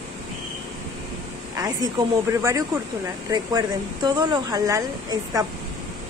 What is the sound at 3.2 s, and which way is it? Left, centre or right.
Speech, centre.